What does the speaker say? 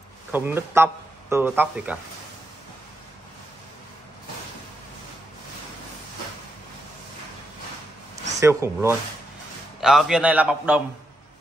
Không nứt tóc, tơ tóc gì cả. Siêu khủng luôn. Viền này là bọc đồng.